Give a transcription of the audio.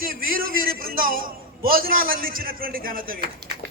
వీరి బృందం భోజనాలు అందించినటువంటి ఘనత వీరు.